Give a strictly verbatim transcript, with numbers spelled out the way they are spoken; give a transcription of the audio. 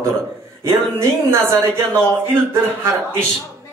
Elning nazariga noildir har ish.